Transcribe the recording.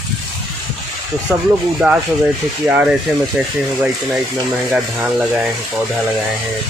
तो सब लोग उदास हो गए थे कि यार ऐसे में कैसे होगा, इतना इतना महंगा धान लगाए हैं, पौधा लगाए हैं।